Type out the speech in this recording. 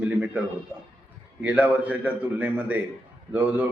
Millimetre होता. गेल्या वर्षाच्या तुलनेमध्ये जवळजवळ.